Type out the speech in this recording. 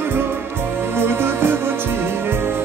묻어두고 지내.